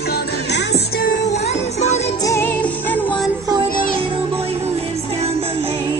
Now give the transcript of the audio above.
For the master, one for the dame, and one for the little boy who lives down the lane.